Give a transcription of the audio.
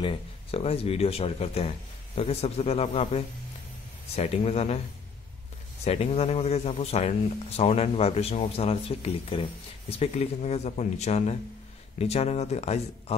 So guys video start करते हैं। तो गाइस सबसे पहले आपको यहाँ पे सेटिंग में जाना है। सेटिंग में जाने के बाद गाइस आपको sound and vibration का ऑप्शन आ रहा है, इस पर क्लिक करें। इस पर क्लिक करने के बाद आपको नीचे आना है। नीचे आने के बाद गाइस।